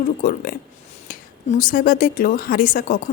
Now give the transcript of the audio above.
শুরু করবে। নুসাইবা দেখল হারিসা কখন।